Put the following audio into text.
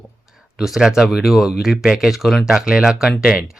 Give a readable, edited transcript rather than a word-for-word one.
दुसऱ्याचा व्हिडिओ रिपॅकेज करून टाकलेला कंटेंट.